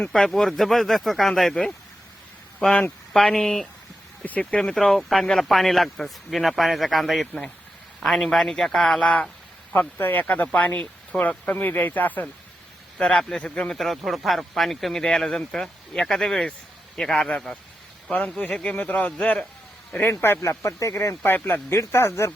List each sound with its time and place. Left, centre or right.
0.1 s speech: centre
4.2 s speech: left
4.7 s speech: centre
9.0 s speech: centre
9.7 s speech: left
13.0 s speech: centre
13.7 s speech: centre
18.5 s speech: centre
18.8 s speech: left
19.9 s a man's voice: left
20.7 s speech: left
20.9 s speech: left
21.2 s a man's voice: left
21.8 s speech: left